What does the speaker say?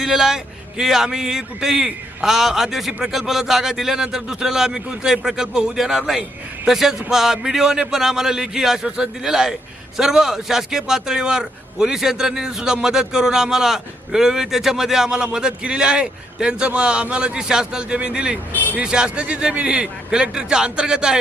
दिलेला आहे की आम्ही ही कुठेही आदिवासी प्रकल्पाला जागा दिल्यानंतर दुसऱ्याला आम्ही कोणताही प्रकल्प होऊ देणार नाही. तसेच BDOने पण आम्हाला लेखी आश्वासन दिलेलं आहे. सर्व शासकीय पातळीवर पोलीस यंत्रणेने सुद्धा मदत करून आम्हाला वेळोवेळी त्याच्यामध्ये आम्हाला मदत केलेली आहे. त्यांचं आम्हाला जी शासनाला जमीन दिली ती शासनाची जमीन ही कलेक्टरच्या अंतर्गत आहे.